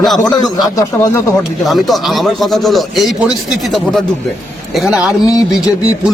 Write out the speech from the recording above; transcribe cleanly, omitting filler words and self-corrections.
না, ভোটার রাত 10টা বাজলেও তো ভোট দিতে। আমি তো আমার কথা হলো এই পরিস্থিতিতে ভোটার ঢুকবে, এখানে আর্মি, বিজেপি, police.